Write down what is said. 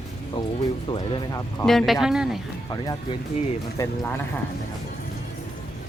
โอ้วิวสวยด้วยนะครับขอ เดินไปข้างหน้าหน่อยค่ะ ขออนุญาตพื้นที่มันเป็นร้านอาหารนะครับผม